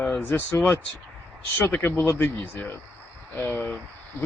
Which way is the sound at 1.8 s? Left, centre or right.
Left.